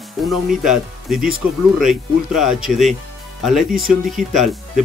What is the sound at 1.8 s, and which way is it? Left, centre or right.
Speech, centre.